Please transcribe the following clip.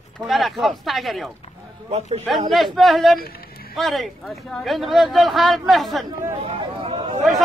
ترك 15 يوم. بالنسبة لم قريب كنت بنزل خالد محسن.